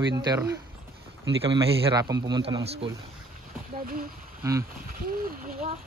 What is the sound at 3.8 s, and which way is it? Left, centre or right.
Speech, right.